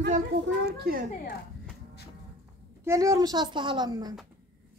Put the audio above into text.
Güzel kokuyor ki. Geliyormuş Aslı halamla.